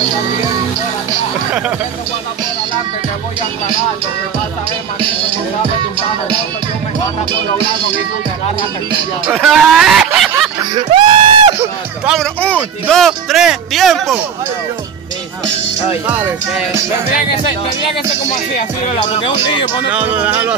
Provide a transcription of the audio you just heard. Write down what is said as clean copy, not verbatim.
Por adelante te voy a tragar. Lo que pasa es, manito, tú sabes, tú estás jodoso, yo me agarro por los granos y tú te agarras el Vámonos, 1, 2, 3, tiempo. Tendría que ser como así, ¿verdad? Porque es un lío. No, déjalo.